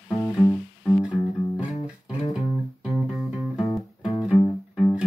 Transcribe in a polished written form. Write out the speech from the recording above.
(no speech)